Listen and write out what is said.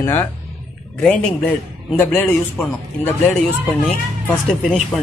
Grinding blade, இந்த blade use பண்ணணும். இந்த பிளேடு யூஸ் பண்ணி ஃபஸ்ட்டு ஃபினிஷ்.